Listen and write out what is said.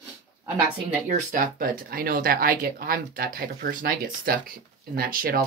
I'm not saying that you're stuck, but I know that I'm that type of person. I get stuck in that shit all